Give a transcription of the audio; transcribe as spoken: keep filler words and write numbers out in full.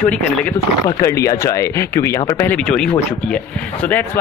चोरी करने लगे तो उसको पकड़ लिया जाए, क्योंकि यहाँ पर पहले भी चोरी हो चुकी है। So that's.